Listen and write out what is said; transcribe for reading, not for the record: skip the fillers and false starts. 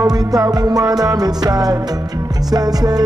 With a woman on my side. Say, say.